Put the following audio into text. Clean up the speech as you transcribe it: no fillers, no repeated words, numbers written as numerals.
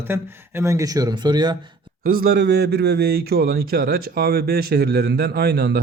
Hemen geçiyorum soruya. Hızları V1 ve V2 olan iki araç A ve B şehirlerinden aynı anda